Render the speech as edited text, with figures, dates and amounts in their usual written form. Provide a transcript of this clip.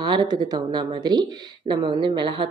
காரத்துக்கு தகுந்த மாதிரி நம்ம வந்து மிளகா.